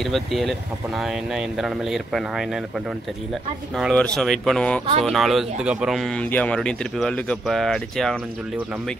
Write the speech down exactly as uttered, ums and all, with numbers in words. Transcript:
இருபத்தி ஏழு. அப்போ நான் என்ன எந்த நிலமையில இருப்பேன், நான் என்ன பண்ணுவேன்னு தெரியல. நாலு வருஷம் வெயிட் பண்ணுவோம். ஸோ நாலு வருஷத்துக்கு அப்புறம் இந்தியா மறுபடியும் திருப்பி வேர்ல்டு கப்பை அடிச்சே ஆகணும்னு சொல்லி ஒரு நம்பிக்கை.